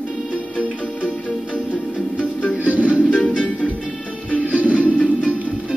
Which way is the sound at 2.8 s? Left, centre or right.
Left.